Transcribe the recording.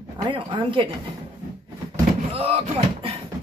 I know, I'm getting it. Oh, come on.